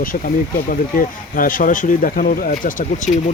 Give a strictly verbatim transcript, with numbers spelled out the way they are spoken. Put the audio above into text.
দর্শক, আমি একটু আপনাদেরকে আহ, সরাসরি দেখানোর আহ, চেষ্টা করছি এই মুহূর্তে।